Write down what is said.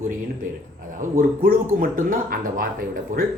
குறின்னு பேர். அதாவது ஒரு குழுவுக்கு மட்டும்தான் அந்த வார்த்தையோட பொருள்.